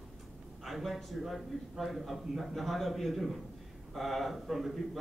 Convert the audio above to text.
I went to, Nahand Abiodun, from the